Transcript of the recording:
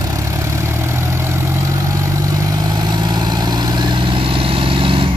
(no speech)